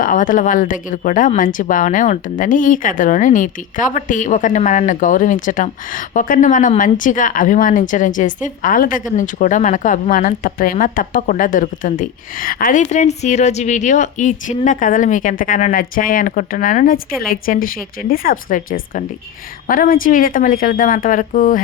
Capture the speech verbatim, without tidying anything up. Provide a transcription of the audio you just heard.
అవతల వాళ్ళ దగ్గర కూడా మంచి భావనే ఉంటుందని ఈ కథలోని నీతి. కాబట్టి ఒకరిని మనల్ని గౌరవించటం, ఒకరిని మనం మంచిగా అభిమానించడం చేస్తే వాళ్ళ దగ్గర నుంచి కూడా మనకు అభిమానం, ప్రేమ తప్పకుండా దొరుకుతుంది. అది ఫ్రెండ్స్ ఈరోజు వీడియో. ఈ చిన్న కథలు మీకు ఎంతగానో నచ్చాయి అనుకుంటున్నాను. నచ్చితే లైక్ చేయండి, షేర్ చేయండి, సబ్స్క్రైబ్ చేసుకోండి. మరో మంచి వీడియోతో మళ్ళీ కలుద్దాం. అంతవరకు.